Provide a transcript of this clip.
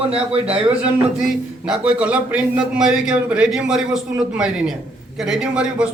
ના કોઈ ડાયવર્ઝન નથી, ના કોઈ કલર પ્રિન્ટ નથી મારી કે રેડિયમવાળી વસ્તુ નથી મારી ને કે રેડિયમવાળી વસ્તુ.